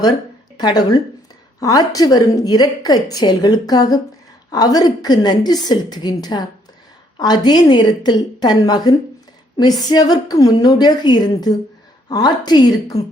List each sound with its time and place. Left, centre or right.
0.5 s a woman's voice: centre